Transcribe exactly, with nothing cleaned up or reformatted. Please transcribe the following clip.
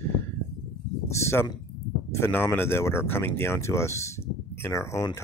Some phenomena that are coming down to us in our own time.